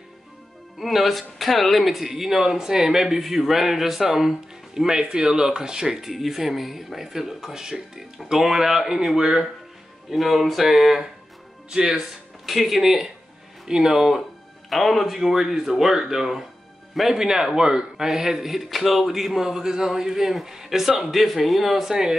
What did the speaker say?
You know, it's kind of limited, you know what I'm saying? Maybe if you run it or something, you might feel a little constricted, you feel me? You might feel a little constricted. Going out anywhere, you know what I'm saying? Just kicking it, you know. I don't know if you can wear these to work though. Maybe not work. I had to hit the club with these motherfuckers on, you feel me? It's something different, you know what I'm saying?